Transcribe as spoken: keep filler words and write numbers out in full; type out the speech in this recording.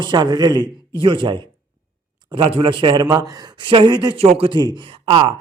મશાલ rally યોજાઈ. રાજુલા શહેરમાં શહીદ ચોકથી આ.